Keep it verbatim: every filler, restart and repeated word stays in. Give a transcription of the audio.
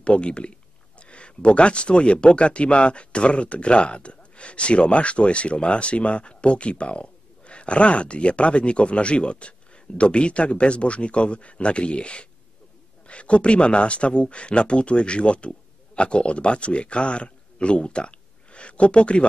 Pogibli. Bogatstvo je bogatima tvrd grad, siromaštvo je siromasima pogibao. Rad je pravednikov na život, dobitak bezbožnikov na grijeh. Ko prima nastavu, na putu je k životu, a ko odbacuje kar, luta. Ko pokriva